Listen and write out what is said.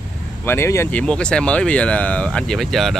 Và nếu như anh chị mua cái xe mới bây giờ là anh chị phải chờ đợi.